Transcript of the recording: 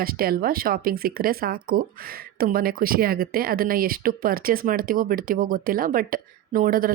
ಅಷ್ಟೇ ಅಲ್ವಾ, ಶಾಪಿಂಗ್ ಸಿಕ್ಕರೆ ಸಾಕು, ತುಂಬಾ ಖುಷಿ ಆಗುತ್ತೆ. ಅದನ್ನು ಎಷ್ಟು ಪರ್ಚೇಸ್ ಮಾಡ್ತೀವೋ ಬಿಡ್ತೀವೋ ಗೊತ್ತಿಲ್ಲ, ಬಟ್ ನೋಡೋದ್ರಲ್ಲಿ.